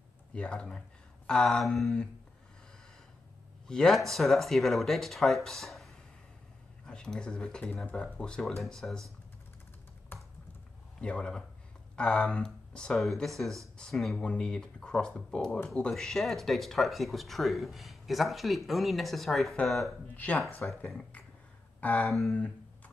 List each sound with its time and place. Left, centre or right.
0.3 s speech: centre
3.6 s speech: centre
11.0 s speech: centre
20.2 s speech: left
22.0 s speech: centre